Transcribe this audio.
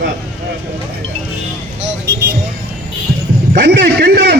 கண்டிக்கின்றோம்.